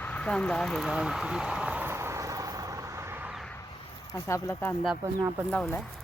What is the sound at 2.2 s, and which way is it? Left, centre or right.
Vehicle, right.